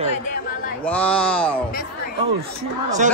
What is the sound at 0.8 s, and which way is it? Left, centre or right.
Speech, centre.